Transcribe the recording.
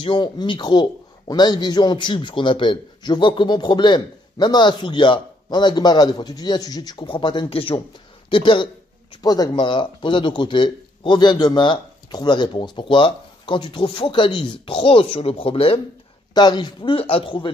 Micro. On a une vision en tube, ce qu'on appelle. Je vois que mon problème. Même dans la Sougia, dans la Gemara, des fois, tu étudies un sujet, tu comprends pas, t'as une question. Tu poses la Gemara, pose-la de côté, reviens demain, tu trouves la réponse. Pourquoi? Quand tu te focalises trop sur le problème, tu n'arrives plus à trouver.